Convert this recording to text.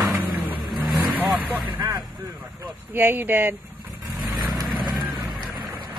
Oh, I fucking had it too, and I clutched it. Yeah, you did.